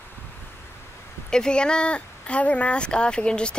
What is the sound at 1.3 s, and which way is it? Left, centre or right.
Speech, centre.